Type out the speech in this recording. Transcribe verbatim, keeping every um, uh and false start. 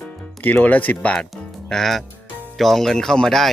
กิโลละ สิบ บาทนะฮะ จองเงินเข้ามาได้